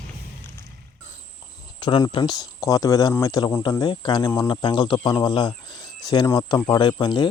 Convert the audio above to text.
చూడండి ఫ్రెండ్స్, కోత విధానం అయితే ఇలా ఉంటుంది. కానీ మొన్న పెంగల్ తుఫాను వల్ల చేను మొత్తం పాడైపోయింది.